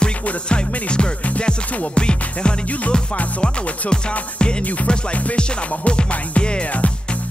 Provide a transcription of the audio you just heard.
Freak with a tight mini skirt, dancing to a beat. And honey, you look fine, so I know it took time getting you fresh like fish, and I'm a hook mine, yeah.